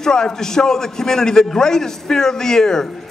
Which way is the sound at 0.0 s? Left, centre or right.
Left.